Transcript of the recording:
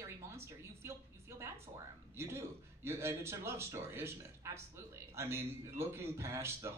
Monster. You feel bad for him. You do. And it's a love story, isn't it? Absolutely. I mean, looking past the